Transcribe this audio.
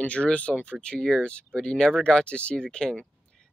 In Jerusalem for 2 years, but he never got to see the king.